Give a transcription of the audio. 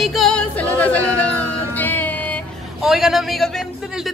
Chicos, saludos, saludos. Oigan, amigos, ven el